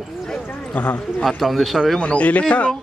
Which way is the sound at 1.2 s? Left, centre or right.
Centre.